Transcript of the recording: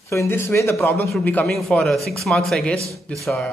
So in this way the problems would be coming for 6 marks, I guess, this